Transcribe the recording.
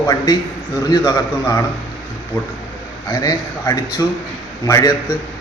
വണ്ടി എറിഞ്ഞു തകർത്തെന്നാണ് റിപ്പോർട്ട്. അങ്ങനെ അടിച്ചു മഴയത്ത്.